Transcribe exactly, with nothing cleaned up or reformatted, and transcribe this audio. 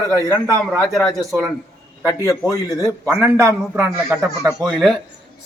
இரண்டாம் ராஜராஜ சோழன் கட்டிய கோயில் இது. பன்னெண்டாம் நூற்றாண்டுல கட்டப்பட்ட கோயில்.